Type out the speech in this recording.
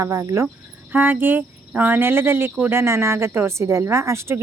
ಯಾವಾಗಲೂ. ಹಾಗೆ ನೆಲದಲ್ಲಿ ಕೂಡ ನಾನು ಆಗ ತೋರಿಸಿದೆ ಅಲ್ವಾ, ಅಷ್ಟು.